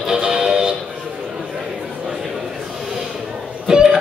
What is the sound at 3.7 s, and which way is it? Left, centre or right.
Music, centre.